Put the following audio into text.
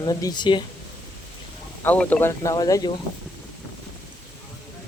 નદી છે. આવો તો ક્યારેક નાવા જાજો.